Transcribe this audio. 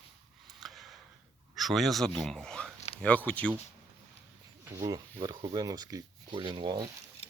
Що я задумав? Я хотів в верховиновський колінвал.